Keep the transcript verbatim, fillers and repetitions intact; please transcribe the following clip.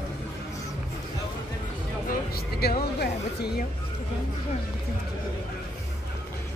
Obstacle gravity, obstacle gravity.